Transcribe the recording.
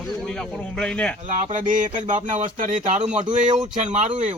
થોડી રાખવાનું સંભળાઈને. એટલે આપણે બે એક જ બાપના વસ્તર છે. તારું મોઢું એવું જ છે ને મારું એવું.